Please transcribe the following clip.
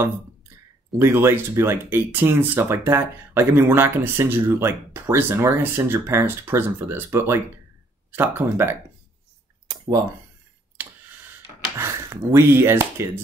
Of legal age to be like 18, stuff like that. Like, I mean, we're not going to send you to like prison. We're not going to send your parents to prison for this, but like, stop coming back. Well, we as kids